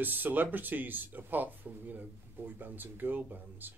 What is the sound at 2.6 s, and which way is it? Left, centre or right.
Speech, right.